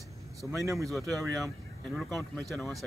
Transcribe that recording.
So my name is Watoya William and welcome to my channel once again.